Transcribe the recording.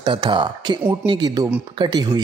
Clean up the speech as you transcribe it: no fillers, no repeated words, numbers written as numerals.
था कि ऊँटनी की दुम कटी हुई।